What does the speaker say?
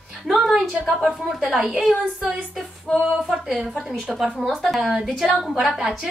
Nu am mai încercat parfumuri de la ei, însă este foarte, foarte mișto parfumul ăsta. De ce l-am cumpărat pe acesta?